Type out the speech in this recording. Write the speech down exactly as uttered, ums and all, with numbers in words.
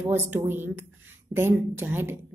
Was doing. Then giant.